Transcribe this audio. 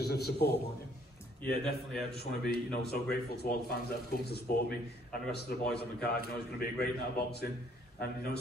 Of support, weren't you? Yeah, definitely. I just want to be, so grateful to all the fans that have come to support me and the rest of the boys on the card. It's going to be a great night of boxing, and it's